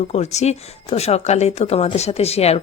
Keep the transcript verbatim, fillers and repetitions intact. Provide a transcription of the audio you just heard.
করছি। তো সকালে তো তোমাদের সাথে শেয়ার।